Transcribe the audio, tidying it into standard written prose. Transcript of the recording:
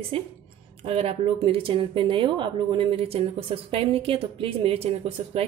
इसे अगर आप लोग मेरे चैनल पर नए हो, आप लोगों ने मेरे चैनल को सब्सक्राइब नहीं किया तो प्लीज़ मेरे चैनल को सब्सक्राइब।